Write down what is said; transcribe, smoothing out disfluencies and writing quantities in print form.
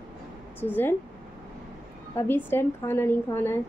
Suzanne अभी इस time खाना नहीं खाना है।